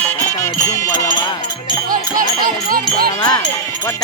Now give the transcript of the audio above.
தாத்தாவை ஜூம் போடலாமா? போடு, போடு, போடு, போடு, போடலாமா? போடு. போட்டா.